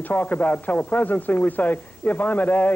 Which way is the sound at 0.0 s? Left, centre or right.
Left.